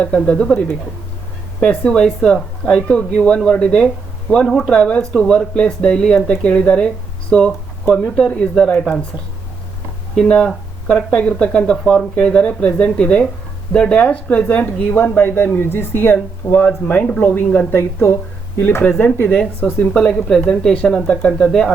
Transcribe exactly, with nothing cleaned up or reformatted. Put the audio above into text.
ಅಂತಕ್ಕಂಥದ್ದು ಬರಿಬೇಕು. Passive voice ಆಯಿತು. Give one word ಇದೆ. One who travels to work place daily ಅಂತ ಕೇಳಿದ್ದಾರೆ. So commuter is the right answer. ಇನ್ನು ಕರೆಕ್ಟಾಗಿರ್ತಕ್ಕಂಥ ಫಾರ್ಮ್ ಕೇಳಿದ್ದಾರೆ. ಪ್ರೆಸೆಂಟ್ ಇದೆ. The dash present given by the musician was mind blowing ಅಂತ ಇತ್ತು. ಇಲ್ಲಿ ಪ್ರೆಸೆಂಟ್ ಇದೆ. ಸೊ ಸಿಂಪಲ್ ಆಗಿ ಪ್ರೆಸೆಂಟೇಷನ್ ಅಂತಕ್ಕಂಥದ್ದೇ.